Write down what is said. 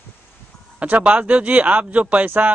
अच्छा बासदेव जी, आप जो पैसा